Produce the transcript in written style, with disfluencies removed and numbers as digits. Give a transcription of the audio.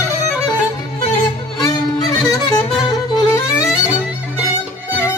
(no speech)